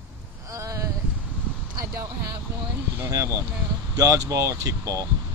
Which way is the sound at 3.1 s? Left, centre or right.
Right.